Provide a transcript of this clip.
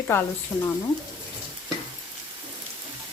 కాలుస్తున్నాను.